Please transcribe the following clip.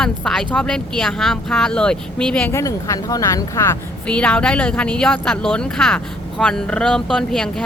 สายชอบเล่นเกียร์ห้ามพลาดเลย มีเพียงแค่หนึ่งคันเท่านั้นค่ะ ฟรีดาวน์ได้เลยคันนี้ยอดจัดล้นค่ะ ผ่อนเริ่มต้นเพียงแค่